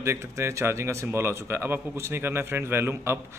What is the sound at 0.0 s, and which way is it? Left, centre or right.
Speech, right.